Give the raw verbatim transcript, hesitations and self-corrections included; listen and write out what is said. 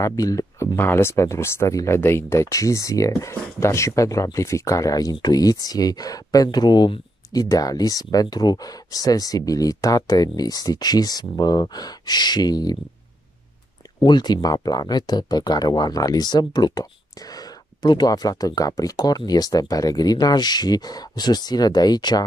Mai ales pentru stările de indecizie, dar și pentru amplificarea intuiției, pentru idealism, pentru sensibilitate, misticism și ultima planetă pe care o analizăm, Pluto. Pluto, aflat în Capricorn, este în peregrinaj și susține de aici.